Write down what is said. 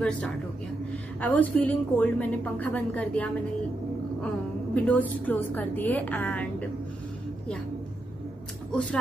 Start हो गया। I was feeling cold, मैंने पंखा बंद कर दिया, मैंने विंडोज क्लोज कर दिए एंड या उस।